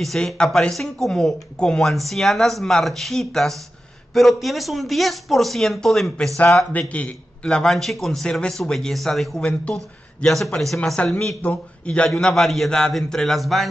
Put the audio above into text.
Dice, aparecen como ancianas marchitas, pero tienes un 10% de empezar de que la Banshee conserve su belleza de juventud. Ya se parece más al mito y ya hay una variedad entre las.